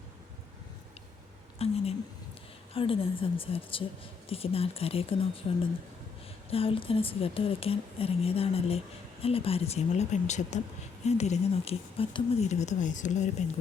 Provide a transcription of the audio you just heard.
അങ്ങനെ അവിടെ നിന്ന് സംസാരിച്ച് ഇരിക്കുന്ന ആൾക്കാരെയൊക്കെ നോക്കിക്കൊണ്ട് നിന്നു. രാവിലെ തന്നെ സിഗരറ്റ് വലിക്കാൻ ഇറങ്ങിയതാണല്ലേ? നല്ല പരിചയമുള്ള പെൺശബ്ദം. ഞാൻ തിരിഞ്ഞു നോക്കി. 19-20 വയസ്സുള്ള ഒരു പെൺകുട്ടി.